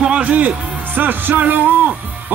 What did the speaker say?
Encourager Sacha Laurent.